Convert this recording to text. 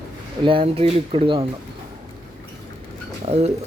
Laundry liquid കാണണം. അത്.